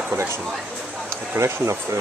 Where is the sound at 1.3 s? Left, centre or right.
Right.